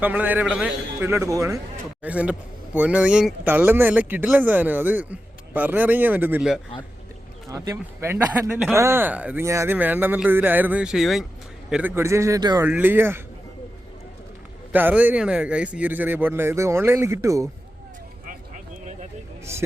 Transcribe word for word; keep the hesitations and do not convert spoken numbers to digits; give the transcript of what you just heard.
നമ്മൾ നേരെ ഇവിടെ നിന്ന് വീട്ടിലോട്ട് പോവാണ്. എന്റെ പൊന്നത് ഞാൻ തള്ളുന്നതല്ല, കിട്ടില്ല സാധനം. അത് പറഞ്ഞറിയിക്കാൻ പറ്റുന്നില്ല. ആദ്യം വേണ്ട എന്നല്ലേ? ആ, ഇത് ഞാൻ ആദ്യം വേണ്ടെന്നുള്ള ഇതിലായിരുന്നു. പക്ഷേ ഇവൻ എടുത്ത് കുടിച്ചതിന് ശേഷം ഒള്ളിയ. ഇത് അറുപത് രൂപയാണ് ഗൈസ് ഈ ഒരു ചെറിയ ബോട്ടിൽ. ഇത് ഓൺലൈനിൽ കിട്ടുമോ?